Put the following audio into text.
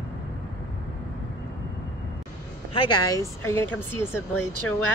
Hi guys, are you gonna come see us at Blade Show West?